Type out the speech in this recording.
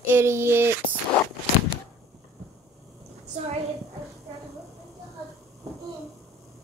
Idiots. Sorry if I forgot about my dog again.